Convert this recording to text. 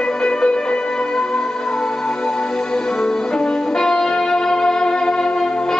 (no speech)